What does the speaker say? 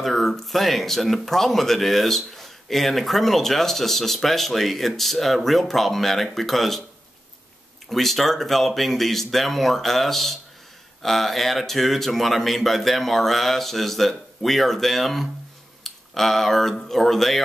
Other things. And the problem with it is, in the criminal justice especially, it's real problematic because we start developing these them or us attitudes. And what I mean by them or us is that we are them, or they